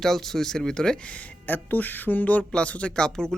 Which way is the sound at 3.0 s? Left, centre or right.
Centre.